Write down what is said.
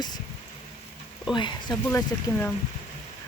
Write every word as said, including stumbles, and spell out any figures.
Ой, забулася, яким.